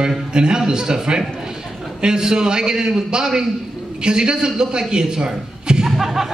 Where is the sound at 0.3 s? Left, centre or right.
Right.